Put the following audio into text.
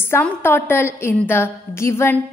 Sum total in the given